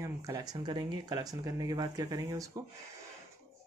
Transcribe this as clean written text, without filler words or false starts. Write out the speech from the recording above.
हम कलेक्शन करेंगे। कलेक्शन करने के बाद क्या करेंगे, उसको।